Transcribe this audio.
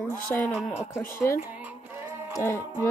I'm saying I'm not a Christian. Don't.